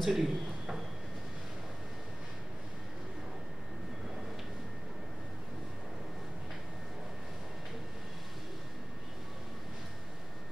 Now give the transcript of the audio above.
City.